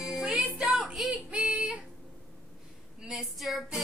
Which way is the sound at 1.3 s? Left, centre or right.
Centre.